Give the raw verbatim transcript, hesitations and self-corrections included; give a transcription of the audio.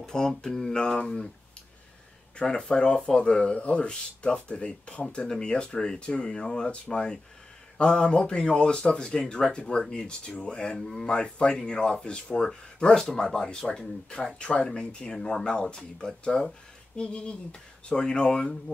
Pump and um, trying to fight off all the other stuff that they pumped into me yesterday too. You know, that's my... I'm hoping all this stuff is getting directed where it needs to, and my fighting it off is for the rest of my body so I can try to maintain a normality. But, uh, so, you know,